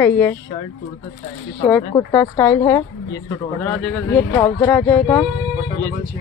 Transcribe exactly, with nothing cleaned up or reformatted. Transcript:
है ये। Shirt kurta style के साथ है। शर्ट कुर्ता स्टाइल है। ये इसका ट्राउजर आ जाएगा। ये ट्राउज़र आ जाएगा। ये।